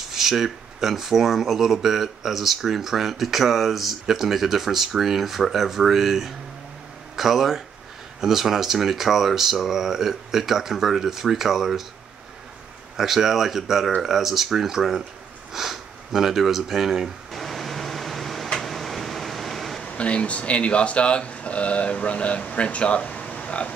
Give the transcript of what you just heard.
Shape and form a little bit as a screen print because you have to make a different screen for every color, and this one has too many colors, so it got converted to 3 colors. Actually, I like it better as a screen print than I do as a painting. My name's Andy Vastag. I run a print shop.